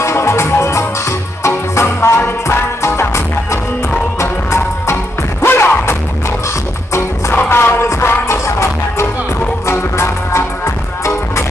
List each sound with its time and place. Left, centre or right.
0.0 s music: left
4.2 s music: left
7.4 s music: left